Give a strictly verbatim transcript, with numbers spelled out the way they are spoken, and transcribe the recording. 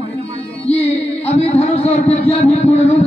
ये अभी धनुष और विद्या भी पूर्ण रूप।